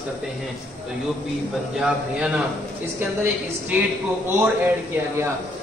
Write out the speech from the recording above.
करते हैं तो यूपी, पंजाब, हरियाणा, इसके अंदर एक स्टेट को और ऐड किया गया।